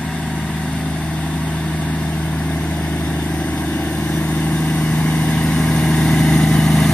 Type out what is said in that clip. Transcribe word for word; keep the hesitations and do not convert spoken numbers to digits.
(no speech)